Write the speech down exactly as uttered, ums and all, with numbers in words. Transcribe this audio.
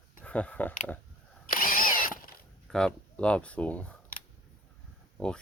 ครับ รอบสูง โอเค